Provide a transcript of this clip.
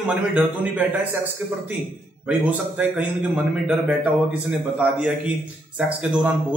मन में डर तो नहीं बैठा है सेक्स के प्रति? भाई हो सकता है कहीं उनके मन में डर बैठा हुआ, किसी ने बता दिया कि सेक्स के दौरान बहुत।